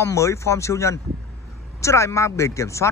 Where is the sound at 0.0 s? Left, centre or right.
Centre.